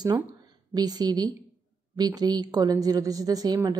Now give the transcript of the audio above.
No, BCD B3 colon 0. This is the same address.